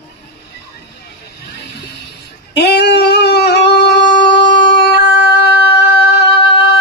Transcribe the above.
إنا.